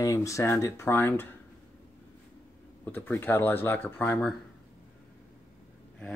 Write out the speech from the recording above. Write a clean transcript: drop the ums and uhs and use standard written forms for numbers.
Sanded, primed with the precatalyzed lacquer primer.